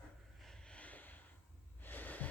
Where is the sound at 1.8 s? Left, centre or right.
Left.